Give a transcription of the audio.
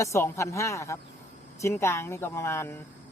2,500ครับ ชิ้นกลางนี่ก็ประมาณ